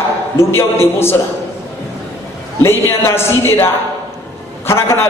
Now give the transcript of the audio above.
လူတယောက်သေဖို့ဆိုတာ။ လေယာဉ်ပျံသာစီးနေတာ ခဏခဏ